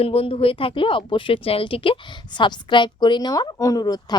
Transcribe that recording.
বন্ধু হয়ে থাকলে অবশ্যই চ্যানেলটিকে সাবস্ক্রাইব করে নেওয়ার অনুরোধ থাকবে।